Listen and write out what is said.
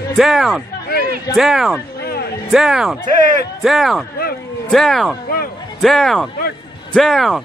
Down, down, down, down, down, down, down.